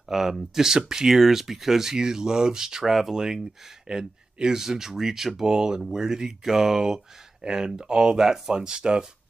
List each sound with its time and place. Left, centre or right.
0.1 s speech: centre